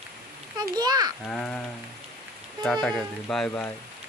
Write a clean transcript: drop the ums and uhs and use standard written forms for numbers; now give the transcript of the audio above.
हो गया। हाँ, टाटा कर दे, बाय बाय।